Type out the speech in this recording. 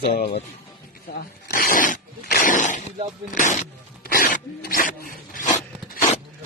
Sa kabat. Saan?